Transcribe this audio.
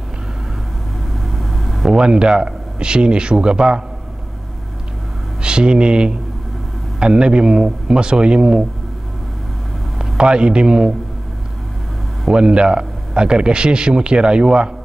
Wanda shine shugaba, shine annabinmu, masoyinmu, ƙa'idinmu, wanda a ƙarƙashin shi muke rayuwa.